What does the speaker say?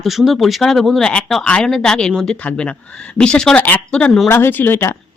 এত সুন্দর পরিষ্কার হবে বন্ধুরা, একটা আয়রনের দাগ এর মধ্যে থাকবে না। বিশ্বাস করো, এতটা নোংরা হয়েছিল এটা।